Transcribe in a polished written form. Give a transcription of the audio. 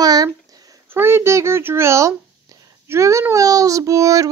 Free digger drill, driven wells board.